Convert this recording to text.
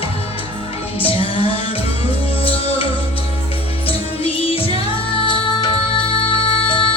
জাগো তুমি।